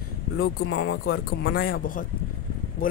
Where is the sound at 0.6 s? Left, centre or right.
Left.